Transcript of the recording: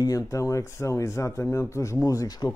E então é que são exatamente os músicos que eu